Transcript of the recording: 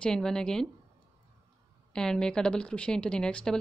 Chain 1 again and make a double crochet into the next double